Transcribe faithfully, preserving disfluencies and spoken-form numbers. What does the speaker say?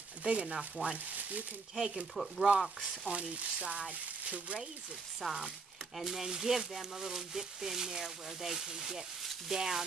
a big enough one, you can take and put rocks on each side to raise it some, and then give them a little dip in there where they can get down.